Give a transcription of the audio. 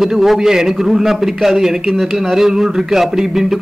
ஓவியா எனக்கு ரூல்னா பிடிக்காது, எனக்கு இந்த இடத்துல நிறைய ரூல் இருக்கு அப்படி இப்படின்ட்டு.